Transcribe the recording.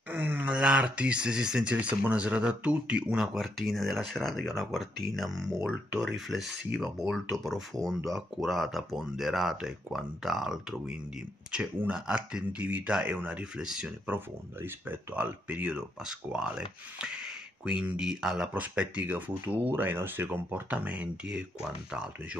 L'artista esistenzialista, buona serata a tutti. Una quartina della serata che è una quartina molto riflessiva, molto profonda, accurata, ponderata e quant'altro, quindi c'è una attentività e una riflessione profonda rispetto al periodo pasquale, quindi alla prospettiva futura, ai nostri comportamenti e quant'altro. C'è